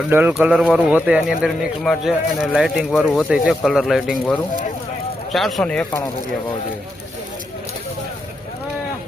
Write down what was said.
Dal colour વાળું હોતે એની અંદર મિક્સમાં છે અને લાઇટિંગ વાળું હોતે છે, કલર લાઇટિંગ વાળું. 491 રૂપિયા ભાવ છે.